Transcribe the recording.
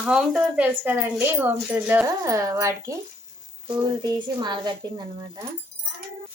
Home tour తెలుసు కదండి, home టూర్లో వాటికి పువ్వులు తీసి మాల కట్టింది అనమాట.